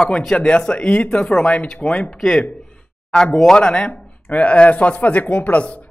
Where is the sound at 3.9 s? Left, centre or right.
Left.